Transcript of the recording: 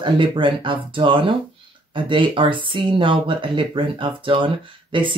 A Libran have done. They are seeing now what a Libran have done. They see.